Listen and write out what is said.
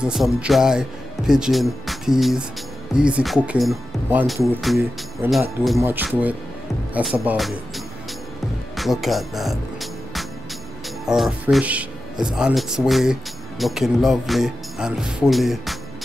Some dry pigeon peas, easy cooking, 1, 2, 3. We're not doing much to it. That's about it. Look at that. Our fish is on its way, looking lovely and fully.